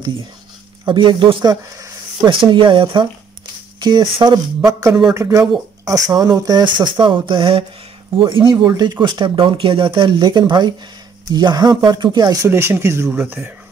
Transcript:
है। अभी एक दोस्त का क्वेश्चन ये आया था कि sir buck converter जो है वो आसान होता है, सस्ता होता है, वो इन्हीं वोल्टेज को स्टेप डाउन किया जाता है, लेकिन भाई यहाँ पर चूँकि आइसोलेशन की ज़रूरत है।